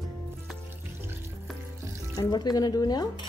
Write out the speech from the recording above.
And what we're gonna do now?